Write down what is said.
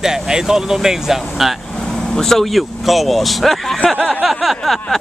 That. I ain't calling no names out. All right. Well, so you. Car wash.